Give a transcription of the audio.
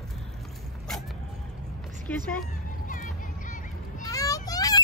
Excuse me?